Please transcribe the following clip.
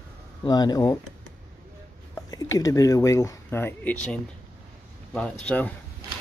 Line it up, give it a bit of a wiggle, right, it's in, like so.